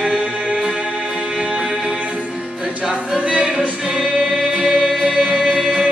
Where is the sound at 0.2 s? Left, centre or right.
Right.